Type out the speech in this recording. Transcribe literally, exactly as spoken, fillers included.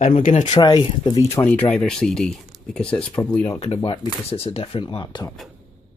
And we're gonna try the V twenty driver C D because it's probably not gonna work because it's a different laptop.